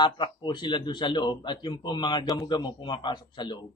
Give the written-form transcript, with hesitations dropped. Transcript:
Attract po sila doon sa loob at yung po mga gamo-gamo pumapasok sa loob.